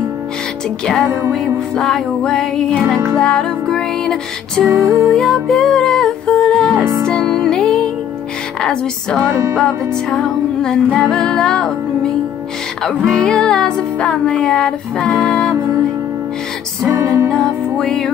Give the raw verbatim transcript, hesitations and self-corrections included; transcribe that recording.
Together we will fly away in a cloud of green to your beautiful destiny. As we soared above the town that never loved me, I realized I finally had a family. Soon enough we